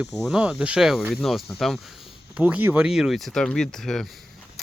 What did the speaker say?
Типу, воно дешеве відносно. Там плуги варіюються там від.